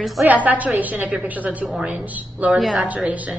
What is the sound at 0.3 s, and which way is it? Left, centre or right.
A woman's voice, right.